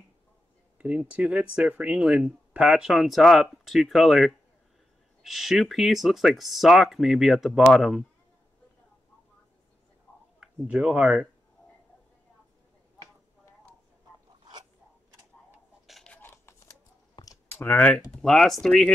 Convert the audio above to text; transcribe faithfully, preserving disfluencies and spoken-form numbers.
Getting two hits there for England. Patch on top, two color. Shoe piece looks like sock maybe at the bottom. Joe Hart. All right, last three hits.